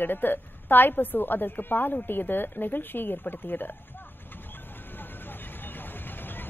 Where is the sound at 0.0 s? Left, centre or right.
Left.